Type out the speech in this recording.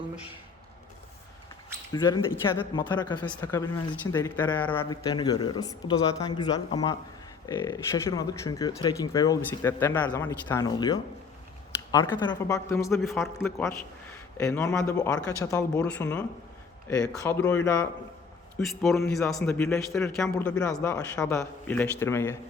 Üzerinde iki adet matara kafesi takabilmeniz için deliklere yer verdiklerini görüyoruz. Bu da zaten güzel ama şaşırmadık çünkü trekking ve yol bisikletlerinde her zaman iki tane oluyor. Arka tarafa baktığımızda bir farklılık var. Normalde bu arka çatal borusunu kadroyla üst borunun hizasında birleştirirken burada biraz daha aşağıda birleştirmeyi.